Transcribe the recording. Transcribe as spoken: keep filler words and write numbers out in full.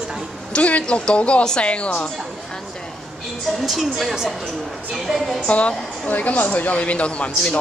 終於錄到嗰個聲啦。五千五蚊有十對喎。好啦，我哋今日去咗呢邊度，同埋唔知邊度。